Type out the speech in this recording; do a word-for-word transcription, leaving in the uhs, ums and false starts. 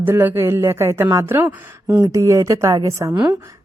మధ్యలోకి వెళ్ళాక అయితే మాత్రం టీ అయితే తాగేసాము.